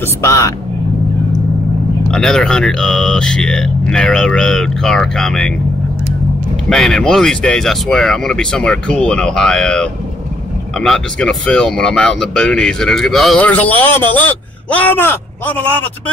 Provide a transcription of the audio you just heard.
The spot. Another 100, oh shit. Narrow road, car coming. Man, and one of these days, I swear, I'm gonna be somewhere cool in Ohio. I'm not just gonna film when I'm out in the boonies and there's gonna be, oh, there's a llama, look! Llama! Llama, llama,